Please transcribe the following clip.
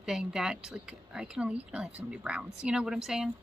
Thing that, like, you can only have so many browns. You know what I'm saying?